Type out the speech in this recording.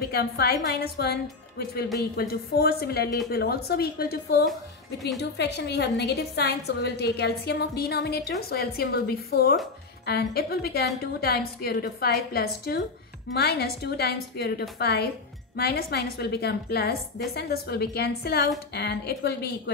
Become 5 minus 1, which will be equal to 4. Similarly, it will also be equal to 4. Between two fractions we have negative sign, so we will take LCM of denominator. So LCM will be 4, and it will become 2 times square root of 5 plus 2 minus 2 times square root of 5, minus minus will become plus. This and this will be cancelled out, and it will be equal